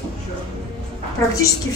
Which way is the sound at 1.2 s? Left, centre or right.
Centre.